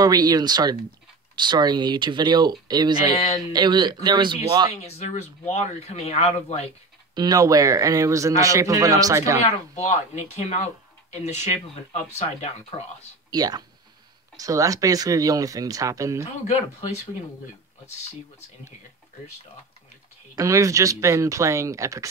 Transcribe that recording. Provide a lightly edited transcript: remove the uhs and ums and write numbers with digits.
We even started starting the YouTube video, it was like, there was thing is there was water coming out of like nowhere, and it was in the shape of an upside down. It was coming out of a block, and it came out in the shape of an upside down cross. Yeah. So that's basically the only thing that's happened. Oh, good, a place we can loot. Let's see what's in here. First off, I'm gonna take And we've just been playing Epic.